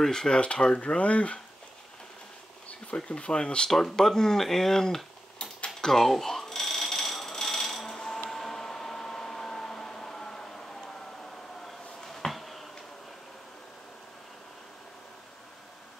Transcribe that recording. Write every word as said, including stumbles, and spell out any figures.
Very fast hard drive. See if I can find the start button and go.